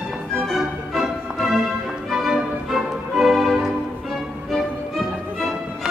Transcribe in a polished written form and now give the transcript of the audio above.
(no speech)